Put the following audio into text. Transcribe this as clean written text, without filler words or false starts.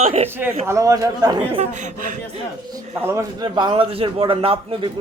সে ভালোবাসার টানে বাংলাদেশের বর্ডার নাফ নদী।